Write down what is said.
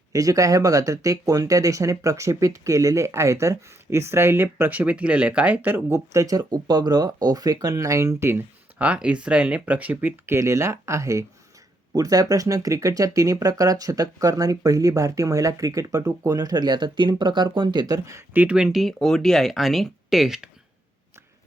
हे जे काय आहे बघा, तर ते कोणत्या देशाने प्रक्षेपित केलेले आहे? तर इस्रायलने प्रक्षेपित केलेले आहे. काय? तर गुप्तचर उपग्रह ओफेक 19 हा इस्रायलने प्रक्षेपित केलेला आहे. पुढचा प्रश्न, क्रिकेटच्या तिन्ही प्रकारात शतक करणारी पहिली भारतीय महिला क्रिकेटपटू कोण ठरली? आता तीन प्रकार कोणते? तर T20, ODI आणि टेस्ट.